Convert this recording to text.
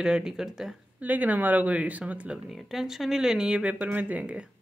Ready करता है, लेकिन हमारा कोई इससे मतलब नहीं है, टेंशन नहीं लेनी है, पेपर में देंगे।